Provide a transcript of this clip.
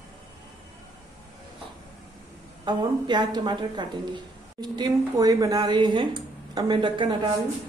अब हम प्याज टमाटर काटेंगे। स्टीम पोहे बना रहे हैं। अब मैं ढक्कन हटा रही हूँ।